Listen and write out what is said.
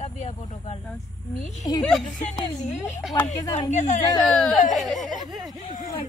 आबिया बड' गार्लनि YouTube चेनेलनि 1K जानायनि।